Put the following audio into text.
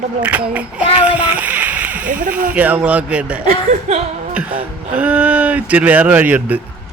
ബ്ലോക്കായി? എവിടെ? ബ്ലോക്ക് തന്നെ. ഇച്ചിരി വേറെ വഴിയുണ്ട്.